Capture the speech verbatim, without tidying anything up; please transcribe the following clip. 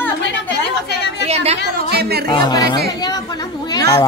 Bueno, que dijo que ella había Y andás como que me río para que peleaba con las mujeres.